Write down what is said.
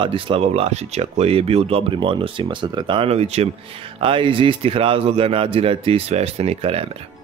Vladislava Vlašića, koji je bio u dobrim odnosima sa Draganovićem, a iz istih razloga nadzirati i sveštenika Remera.